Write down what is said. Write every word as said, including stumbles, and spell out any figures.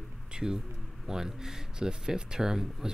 two, one. So the fifth term was